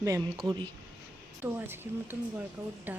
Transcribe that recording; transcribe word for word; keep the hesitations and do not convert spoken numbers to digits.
ব্যায়াম করি। তো আজকের মতন ওয়ার্কআউট ডান।